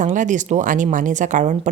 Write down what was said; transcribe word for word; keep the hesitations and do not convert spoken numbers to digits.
चांगला दिसतो आणि मानेचा काळवंडपणा.